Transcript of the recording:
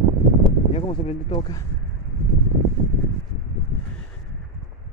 Mira cómo se prendió todo acá.